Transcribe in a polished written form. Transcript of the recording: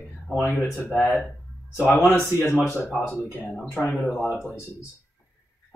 I want to go to Tibet. So I want to see as much as I possibly can. I'm trying to go to a lot of places.